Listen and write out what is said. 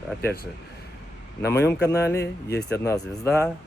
Опять же, на моем канале есть одна звезда.